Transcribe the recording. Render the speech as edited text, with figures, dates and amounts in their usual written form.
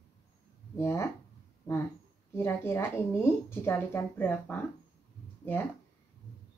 Ya. Nah, kira-kira ini dikalikan berapa? Ya.